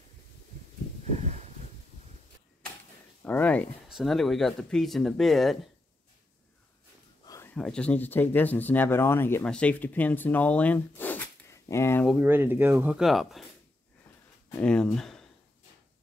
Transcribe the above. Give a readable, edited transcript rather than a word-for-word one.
Alright, so now that we got the piece in the bit, I just need to take this and snap it on and get my safety pins and all in, and we'll be ready to go hook up. And